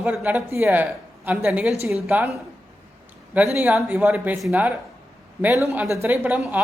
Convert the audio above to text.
அவர் நடத்திய அந்த நிகழ்ச்சியில்தான் ரஜினிகாந்த் இவ்வாறு பேசினார். மேலும் அந்த திரைப்படம்.